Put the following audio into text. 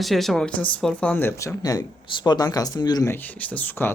Şey yaşamamak için spor falan da yapacağım. Yani spordan kastım yürümek, işte squat.